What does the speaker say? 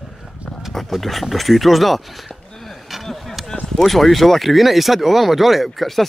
A pa da se i to zna. Ovo smo, vidiš ova krivina i sad ovamo dole, šta